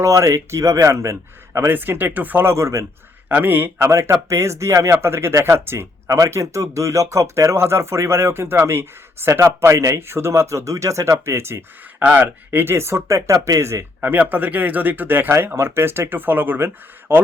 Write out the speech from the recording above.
ফলোয়ারে কিভাবে আনবেন, আমার স্ক্রিনটা একটু ফলো করবেন। আমি আমার একটা পেজ দিয়ে আমি আপনাদেরকে দেখাচ্ছি। আমার কিন্তু 2,13,000 পরিবারেও কিন্তু আমি সেট পাই নাই, শুধুমাত্র দুইটা সেট পেয়েছি। আর এই যে ছোট্ট একটা পেজে আমি আপনাদেরকে যদি একটু দেখাই, আমার পেজটা একটু ফলো করবেন।